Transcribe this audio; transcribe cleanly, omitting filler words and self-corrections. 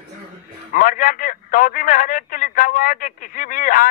मर्जा के तौजी में हर एक के लिखा हुआ है कि किसी भी।